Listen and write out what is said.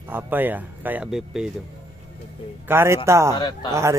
Apa ya? Kayak BP itu. Kareta.